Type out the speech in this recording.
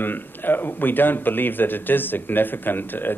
We don't believe that it is significant.